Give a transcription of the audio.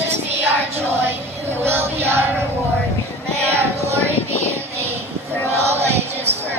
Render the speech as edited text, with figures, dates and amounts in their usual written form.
Be our joy, who will be our reward. May our glory be in thee through all ages.